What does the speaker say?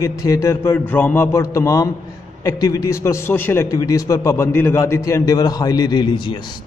Theatre पर, drama पर, तमाम एक्टिविटीज़ पर, सोशल एक्टिविटीज़ पर पाबंदी लगा दी थी and they were highly religious.